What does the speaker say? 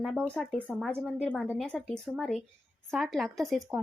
अण्णाभाऊ साठे समाज मंदिर बांधण्यासाठी सुमारे 60 लाख तसेच.